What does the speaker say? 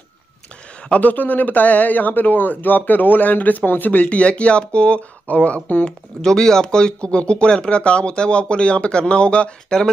अब दोस्तों उन्होंने बताया है यहाँ पे जो आपके role and responsibility है कि आपको जो भी आपको कुक और हेल्पर का काम होता है वो आपको यहाँ पे करना होगा। टर्म।